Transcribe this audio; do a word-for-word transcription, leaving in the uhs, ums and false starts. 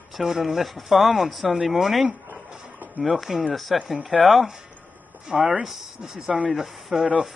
Tilden Little Farm on Sunday morning, milking the second cow, Iris. This is only the third or